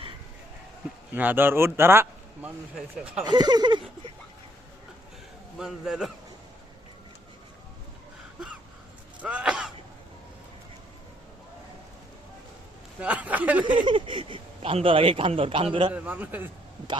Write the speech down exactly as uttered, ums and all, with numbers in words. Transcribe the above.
না ধর, উঠ, দাঁড়া। মানুষ হয়েছে, মানুষ। কান্দর আগে, কান্দর কান্দরা। মানুষ।